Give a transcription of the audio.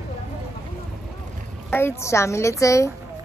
Guys, हामीले चाहिँ।